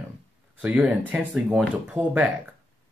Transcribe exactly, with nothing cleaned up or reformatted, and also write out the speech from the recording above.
So you're intentionally going to pull back.